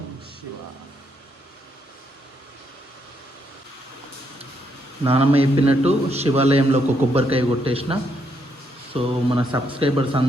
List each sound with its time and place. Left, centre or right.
5.0 s a man's voice: centre